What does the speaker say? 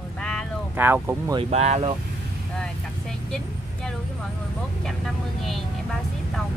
13 luôn. Cao cũng 13 luôn. Rồi cặp C9 giao lưu với mọi người 450.000, em bao ship toàn.